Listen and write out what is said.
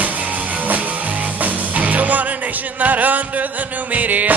Don't want a nation that under the new media.